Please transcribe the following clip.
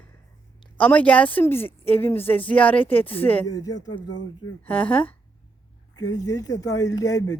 Ama gelsin biz evimize ziyaret etsin. Gelecek tabii dolaşacak. Hı hı. Gelecek de daha el değmedi.